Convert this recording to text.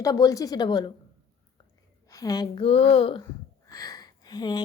যেটা বলছি সেটা বলো। হ্যাঁ গো, হ্যাঁ।